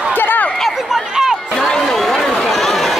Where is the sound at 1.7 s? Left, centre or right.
Centre.